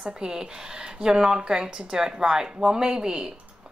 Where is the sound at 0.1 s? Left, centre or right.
Centre.